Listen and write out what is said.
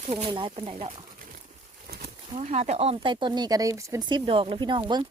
ถุงหลายๆปานใดแล้ว หาแต่อ้อมใต้ต้นนี้ก็ได้เป็น10 ดอกแล้วพี่น้องเบิ้ง